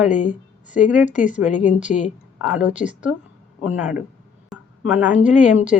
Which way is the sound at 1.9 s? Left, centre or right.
Left.